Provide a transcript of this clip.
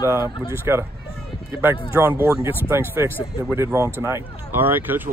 We just got to get back to the drawing board and get some things fixed that we did wrong tonight. All right, Coach.